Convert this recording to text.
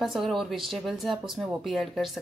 पास अगर और वेजिटेबल्स है आप उसमें वो भी ऐड कर सकते।